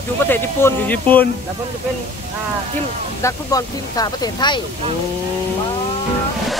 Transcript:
ຢູ່ປະເທດຍີ່ປຸ່ນ. ຢູ່ຍີ່ປຸ່ນ. ແລ້ວເພິ່ນຈະເປັນທີມນັກຟຸດບອນທີມຊາດປະເທດໄທ. ໂອ້.